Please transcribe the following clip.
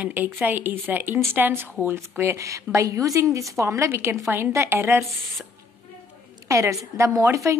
And xi is a instance whole square. By using this formula, we can find the errors. The modifying